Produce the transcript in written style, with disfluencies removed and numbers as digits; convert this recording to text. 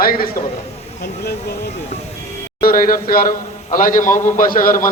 Mic తీసుకోపోతాం. Riders గారు, అలాగే మహబూబ్ బాషా గారు.